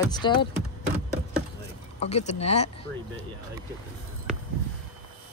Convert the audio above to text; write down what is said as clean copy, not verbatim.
It's dead. Like, I'll get the net. Pretty bit, yeah, like get the net.